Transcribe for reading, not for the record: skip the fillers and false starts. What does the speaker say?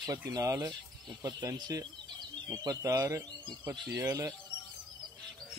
34, 35, 36, 37.